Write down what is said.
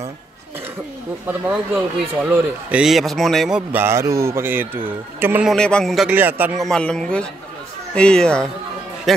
Pada panggung kui solo deh. Iya, pas mau naik mobil baru pakai itu. Cuman mau naik panggung nggak kelihatan kok malam, Gus. Iya. Yang